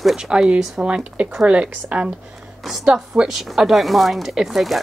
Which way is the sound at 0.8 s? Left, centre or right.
Right.